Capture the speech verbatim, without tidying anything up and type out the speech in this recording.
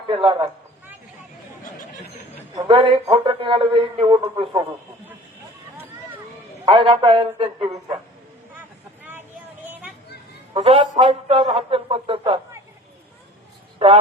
हॉटेलला राहतो. जर हे खोटं निघालं तर ही निवडणूक सोडून देऊ. आहे का तयारी त्यांची विचार? गुजरात five star hotel पद्धत. त्या.